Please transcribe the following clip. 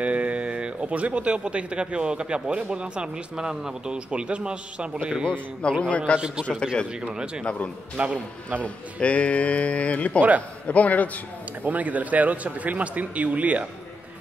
Οπωσδήποτε, όποτε έχετε κάποια απορία, μπορείτε να έρθετε να μιλήσετε με έναν από τους πωλητές μας. Θα είναι πολύ, Ακριβώς, να βρούμε κάτι που σας ταιριάζει. Έτσι. Να βρουν. Να βρούμε. Λοιπόν, Ωραία. Επόμενη ερώτηση. Επόμενη και τελευταία ερώτηση από τη φίλη μας την Ιουλία.